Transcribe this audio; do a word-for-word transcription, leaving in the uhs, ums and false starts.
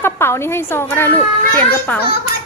กระเป๋านี่ให้ซอก็ได้ลูก เปลี่ยนกระเป๋า